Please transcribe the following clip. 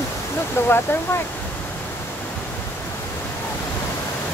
Look, the watermark.